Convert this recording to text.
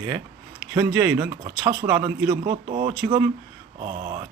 현재에는 고차수라는 이름으로 또 지금